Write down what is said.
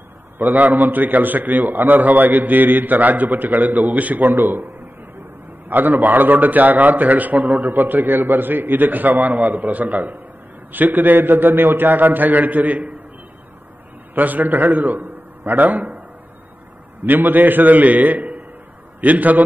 ಪ್ರಧಾನಮಂತ್ರಿ ಕೆಲಸಕ್ಕೆ ನೀವು ಅನರ್ಹವಾಗಿದ್ದೀರಿ ಅಂತ ರಾಜ್ಯಪತಿಗಳಿಂದ ಉಗಿಸಿಕೊಂಡು ಅದನ್ನು ಬಹಳ ದೊಡ್ಡ ತ್ಯಾಗ ಅಂತ ಹೇಳಿಸ್ಕೊಂಡು ನೋಡ್ರಿ ಪತ್ರಿಕೆಯಲ್ಲಿ ಬರೆಸಿ, ಇದಕ್ಕೆ ಸಮಾನವಾದ ಪ್ರಸಂಗ ಅದು. ಸಿಕ್ಕದೇ ಇದ್ದದ್ದನ್ನು ನೀವು ತ್ಯಾಗ ಅಂತ ಹೇಗೆ ಹೇಳ್ತೀರಿ? ಪ್ರೆಸಿಡೆಂಟ್ ಹೇಳಿದರು, ಮೇಡಮ್ ನಿಮ್ಮ ದೇಶದಲ್ಲಿ ಇಂಥದ್ದೊಂದು.